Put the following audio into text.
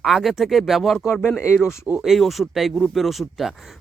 আগে থেকে ব্যবহার করবেন এই ওষুধটা, এই গ্রুপের ওষুধটা।